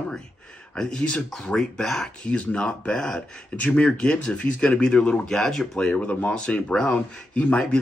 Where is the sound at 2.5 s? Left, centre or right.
Left.